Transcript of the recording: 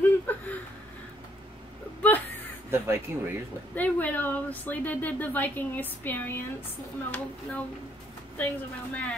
But the Viking Raiders win. They win, obviously. They did the Viking experience. No things around that.